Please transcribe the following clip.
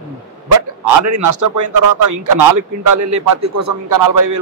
But already నష్టపోయిన తర్వాత ఇంకా 4 క్వింటాలు వెళ్ళే పత్తి కోసం ఇంకా 40,000.